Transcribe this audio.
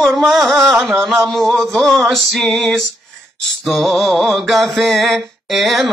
Μάνα να μου δώσεις, στον καθέναν.